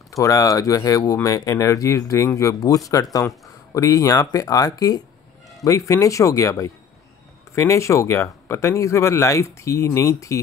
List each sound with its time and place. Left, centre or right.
0.1 s speech: left